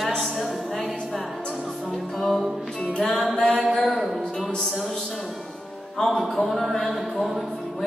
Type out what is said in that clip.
Selling baggies by a telephone pole to a dime bag girl who's gonna sell her soul on the corner, round the corner from where.